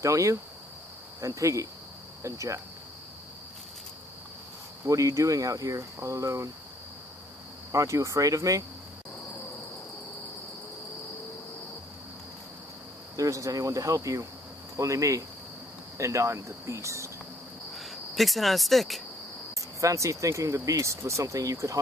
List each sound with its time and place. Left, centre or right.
0.0 s speech: right
4.8 s speech: right
7.7 s speech: right
13.1 s cricket: right
14.8 s speech: right
17.7 s speech: centre
19.8 s speech: right